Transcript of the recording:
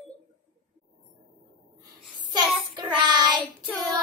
Subscribe to.